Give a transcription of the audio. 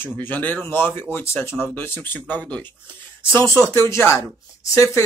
Rio de Janeiro, 987925592. São sorteio diário. Você fez